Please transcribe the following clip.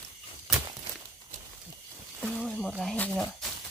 โอ้ย หมดหลายแฮงเนาะ